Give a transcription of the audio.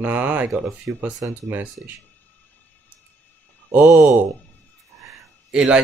I got a few person to message. Oh, Eli.